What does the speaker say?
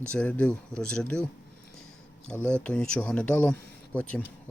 Зарядив, розрядив, але то нічого не дало. Потім.